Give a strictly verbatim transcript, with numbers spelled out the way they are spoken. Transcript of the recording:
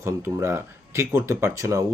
তোমরা ঠিক করতে পারছো না।